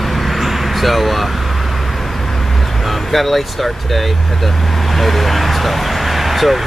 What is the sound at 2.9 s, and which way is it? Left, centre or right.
Speech, centre.